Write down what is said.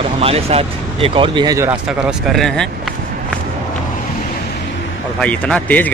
और हमारे साथ एक और भी है जो रास्ता क्रॉस कर रहे हैं। और भाई इतना तेज़।